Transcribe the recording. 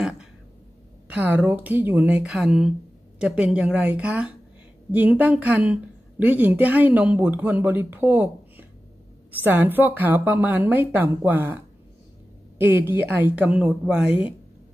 ทารกที่อยู่ในครรภ์จะเป็นอย่างไรคะ หญิงตั้งครรภ์หรือหญิงที่ให้นมบุตรควรบริโภค สารฟอกขาวประมาณไม่ต่ำกว่า ADI กำหนดไว้